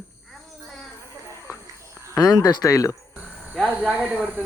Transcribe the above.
ಅದೆಂತ style? ಯಾರು ಜಾಗಟೆ ಬರ್ತದೆ?